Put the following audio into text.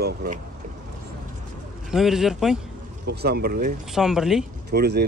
Oxiri. Nomeringizni berib qo'ying. 91lik. 91lik. 450.